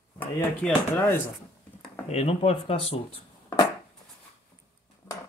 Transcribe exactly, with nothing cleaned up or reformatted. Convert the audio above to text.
Aí aqui atrás, ó, ele não pode ficar solto.